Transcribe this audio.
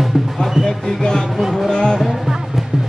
अध्यक्ष जी का आगमन हो रहा है।